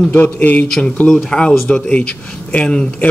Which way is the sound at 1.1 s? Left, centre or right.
Centre.